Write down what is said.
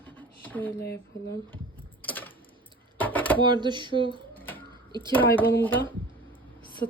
Şöyle yapalım. Bu arada şu iki raybanım da.